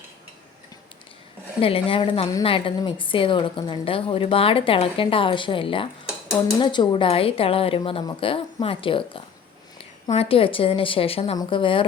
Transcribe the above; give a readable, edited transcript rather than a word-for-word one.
ഉണ്ടല്ലേ, ഞാൻ ഇവിടെ നന്നായിട്ടൊന്ന് മിക്സ് ചെയ്ത് കൊടുക്കുന്നുണ്ട്. ഒരുപാട് തിളയ്ക്കേണ്ട ആവശ്യമില്ല. ഒന്ന് ചൂടായി തിള വരുമ്പോൾ നമുക്ക് മാറ്റി വെക്കാം. മാറ്റി വെച്ചതിന് ശേഷം നമുക്ക് വേറെ